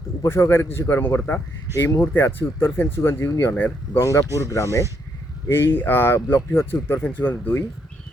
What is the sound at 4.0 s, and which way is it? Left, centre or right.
Speech, left.